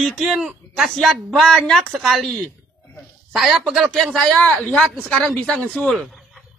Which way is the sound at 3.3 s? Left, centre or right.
Centre.